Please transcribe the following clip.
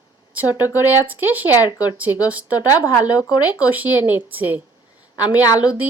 ছোট করে আজকে শেয়ার করছি। গোস্তটা ভালো করে কষিয়ে নিচ্ছি। আমি আলু দিয়ে।